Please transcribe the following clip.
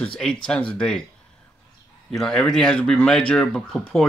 8 times a day. You know, everything has to be measured, but proportioned.